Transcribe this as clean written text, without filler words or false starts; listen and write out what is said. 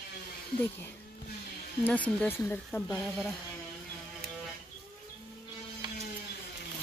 देखिए इतना सुंदर सुंदर, इतना बड़ा बड़ा।